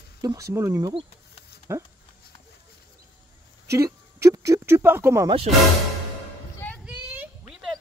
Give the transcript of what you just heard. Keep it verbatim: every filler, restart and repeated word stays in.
Donne-moi seulement le numéro. Hein? Tu dis, tu, tu, tu pars comment, ma chérie? Chérie? Oui, bébé.